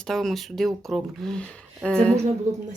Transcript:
Ставимо сюди укроп. Це можна було б на.